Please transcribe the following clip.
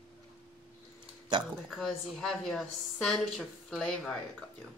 Taco. Because you have your sandwich of flavor. You got your